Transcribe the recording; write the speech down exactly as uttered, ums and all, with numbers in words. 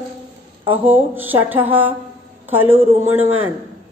અહો શઠઃ ખલુ રૂમણવાન.